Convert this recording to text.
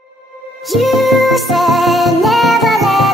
You said never let.